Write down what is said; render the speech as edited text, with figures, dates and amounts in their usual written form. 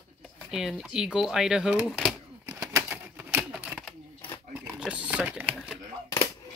In Eagle, Idaho. Just a second.